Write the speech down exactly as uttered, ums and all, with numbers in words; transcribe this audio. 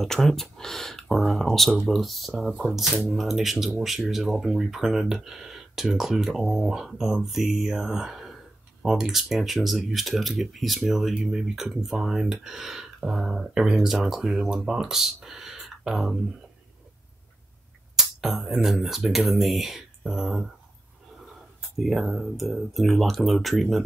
Triumph are uh, also both uh, part of the same uh, Nations at War series. Have all been reprinted to include all of the uh, all the expansions that used to have to get piecemeal that you maybe couldn't find. Uh, everything's now included in one box. Um, uh, and then has been given the uh, the, uh, the the new lock and load treatment.